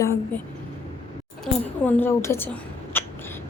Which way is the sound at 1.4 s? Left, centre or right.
Centre.